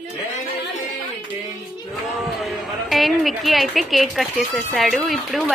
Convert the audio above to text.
And Vicky అయితే cake cut చేసేసాడు. ఇప్పుడు.